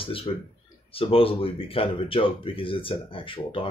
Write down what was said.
This would supposedly be kind of a joke because it's an actual doctor.